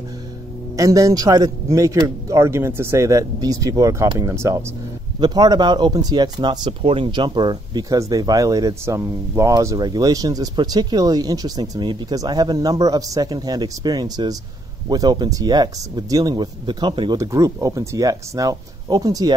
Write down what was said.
And then try to make your argument to say that these people are copying themselves. The part about OpenTX not supporting Jumper because they violated some laws or regulations is particularly interesting to me because I have a number of secondhand experiences with OpenTX, with dealing with the company, with the group OpenTX. Now, OpenTX